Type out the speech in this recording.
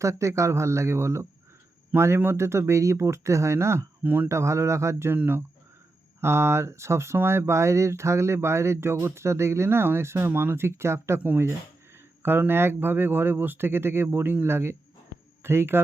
থাকতে কার ভাল লাগে বলো? মাঝে মধ্যে তো বেরিয়ে পড়তে হয় না মনটা ভালো রাখার জন্য। আর সব সময় বাইরে থাকলে বাইরের জগৎটা দেখলে না অনেক সময় মানসিক চাপটা কমে যায়, কারণ একভাবে ঘরে বসে থেকে থেকে বোরিং লাগে। সেই।